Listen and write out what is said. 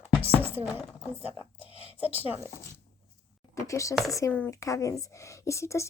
Czy stronę, więc dobra, zaczynamy. Pierwszy raz stosuję Muminka, więc jeśli coś